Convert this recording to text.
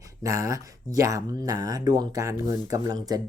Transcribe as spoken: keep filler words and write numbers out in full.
นะย้ำนะดวงการเงินกำลังจะ